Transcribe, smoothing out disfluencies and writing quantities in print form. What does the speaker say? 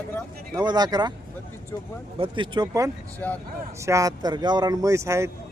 9011 3254 3254 76. गावरान म्हैस आहेत.